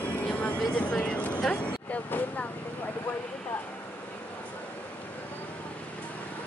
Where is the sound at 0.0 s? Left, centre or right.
Left.